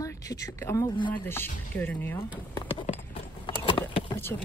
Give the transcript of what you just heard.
Bunlar küçük ama bunlar da şık görünüyor. Şöyle açabilirim.